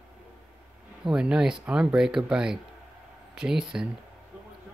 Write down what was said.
Oh, a nice arm breaker by Jason.